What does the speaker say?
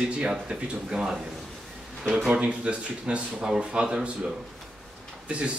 City at the feet of Gamaliel, though according to the strictness of our father's law. This is